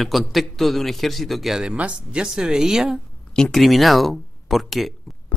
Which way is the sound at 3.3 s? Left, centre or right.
Centre.